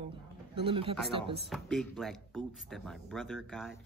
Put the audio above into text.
The lemon pepper steppers. Big black boots that my brother got.